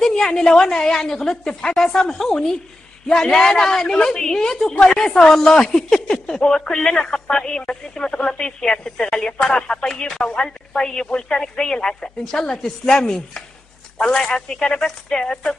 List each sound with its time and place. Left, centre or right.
0.0 s a woman's voice: centre